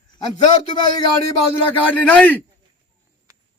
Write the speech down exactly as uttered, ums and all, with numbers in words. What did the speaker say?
आणि जर तुम्ही ही गाडी बाजूला काढली नाही.